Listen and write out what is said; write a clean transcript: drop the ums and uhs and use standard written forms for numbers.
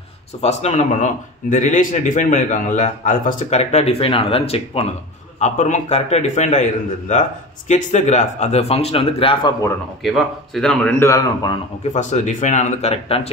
So first நம்ம என்ன பண்ணோம், இந்த ரிலேஷனை டிஃபைன் பண்ணியிருக்காங்கல்ல, அது ஃபஸ்ட்டு கரெக்டாக டிஃபைன் ஆனதான்னு செக் பண்ணணும். அப்புறமா கரெக்டாக டிஃபைன்டாக இருந்திருந்தால் sketch the graph, அந்த ஃபங்க்ஷனை வந்து கிராஃபாக போடணும். ஓகேவா? ஸோ இதை நம்ம ரெண்டு வேலை நம்ம பண்ணணும். ஓகே, ஃபஸ்ட் அது டிஃபைன் ஆனது கரெக்டானு.